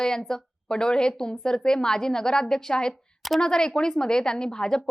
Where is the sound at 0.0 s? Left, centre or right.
Centre.